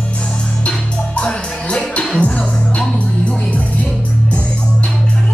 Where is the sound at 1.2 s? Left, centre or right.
Left.